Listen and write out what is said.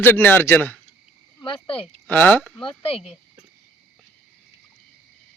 चटणी अर्चना? मस्त आहे. हा. मस्त आहे की.